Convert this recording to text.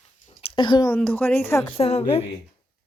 এখন অন্ধকারেই থাকতে হবে।